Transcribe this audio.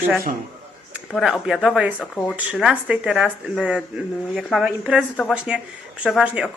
Pora obiadowa jest około 13 teraz. My, jak mamy imprezy, to właśnie przeważnie około